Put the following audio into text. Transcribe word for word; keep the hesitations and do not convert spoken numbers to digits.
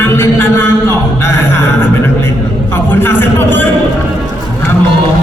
นั่งเล่นด้านล่างก่อน ได้ นะคะ ไปนั่งเล่น ขอบคุณค่ะเสียงปรบมือ ครับผม